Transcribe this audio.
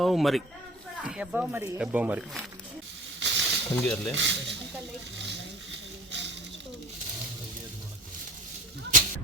ಮರಿ. ಹೆಬ್ಬಾವು ಮರಿ. ಹಂಗೆ ಇರಲಿ.